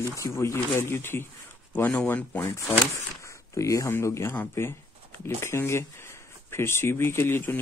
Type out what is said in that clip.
थी वो ये वैल्यू थी 101.5, तो ये हम लोग यहाँ पे लिख लेंगे। फिर CB के लिए जो।